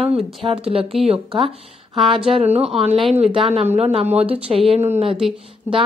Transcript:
విద్యార్థులకి యొక్క హాజరును ఆన్లైన్ విధానంలో నమోదు చేయనున్నది.